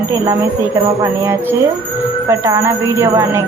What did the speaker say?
எல்லாமே சீக்கிரமாக பண்ணியாச்சு. பட் ஆனால் வீடியோவை அன்னைக்கு.